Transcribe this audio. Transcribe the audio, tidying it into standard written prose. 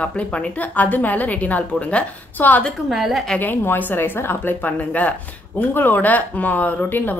Apply பண்ணிட்டு அது மேலே ரெட்டினால் போடுங்க. ஸோ அதுக்கு மேலே again moisturiser apply பண்ணுங்க. உங்களோட ரொட்டீனில்.